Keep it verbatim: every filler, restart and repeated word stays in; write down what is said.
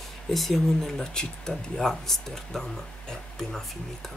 E siamo nella città di Amsterdam, è appena finita.